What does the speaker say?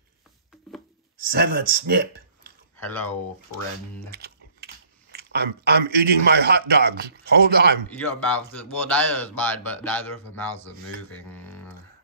Severed Snip. Hello, friend. I'm eating my hot dogs. Hold on. Your mouth is, well, neither is mine, but neither of our mouths are moving.